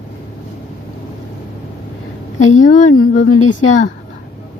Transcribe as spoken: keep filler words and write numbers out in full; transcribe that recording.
Ayun, bumili siya.